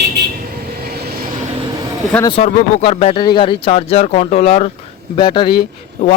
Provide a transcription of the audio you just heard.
এখানে সর্বপ্রকার ব্যাটারি গাড়ি, charger, controller, battery.